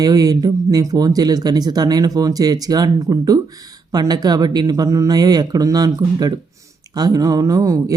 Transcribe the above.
ఏంటో, నేను ఫోన్ చేయలేదు, కనీసం తనైనా ఫోన్ చేయొచ్చుగా అనుకుంటూ, పండగ కాబట్టి ఎన్ని పనులు ఉన్నాయో ఎక్కడుందో అనుకుంటాడు. అవును.